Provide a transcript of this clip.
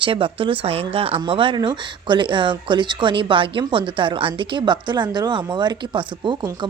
భక్తులు స్వయంగా అమ్మవారిని కొలుచుకొని భాగ్యం పొందుతారు. అందుకే భక్తులందరూ అమ్మవారికి పసుపు కుంకుమ.